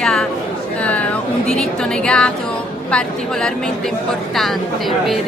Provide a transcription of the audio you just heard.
Un diritto negato particolarmente importante per